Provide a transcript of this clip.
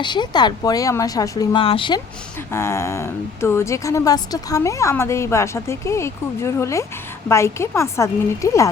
আসে, তারপরে আমার শাশুড়ি মা আসেন। তো যেখানে বাসটা থামে আমাদের এই বাসা থেকে এই খুব জোর হলে বাইকে 5-7 মিনিটই লাগে।